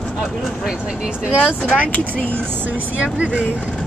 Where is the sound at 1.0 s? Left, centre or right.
Centre.